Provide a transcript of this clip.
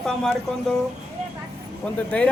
ಮಾಡಿಕೊಂಡು ಒಂದು ಧೈರ್ಯ.